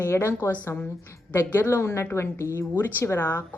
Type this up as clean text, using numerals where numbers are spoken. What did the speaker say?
మేయడం కోసం దగ్గరలో ఉన్నటువంటి ఊరి చివర.